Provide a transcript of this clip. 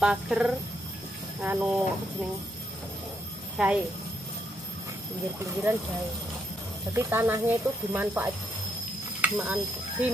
Pager anu apa jenenge? Jahe. Pinggir-pinggiran jahe. Jadi tanahnya itu dimanfaatkan.